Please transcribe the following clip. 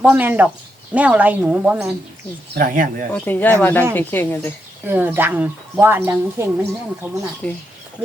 บ่แม่นดอก แมวไล่หนูบ่แม่น ดังแห้งเลย โอ้ที่ยายว่าดังเข่งๆกันติ เออดังบ่อันดังเข่งมันเฮียนเขาบ่น่ะ ติ